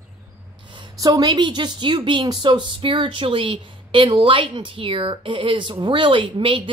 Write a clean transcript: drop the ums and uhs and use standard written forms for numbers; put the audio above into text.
So maybe just you being so spiritually enlightened here has really made